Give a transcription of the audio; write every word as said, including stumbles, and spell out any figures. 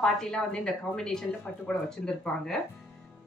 பாட்டிலாம் வந்து இந்த காம்பினேஷன்ல பட்டு புடவை வச்சிருந்திருப்பாங்க.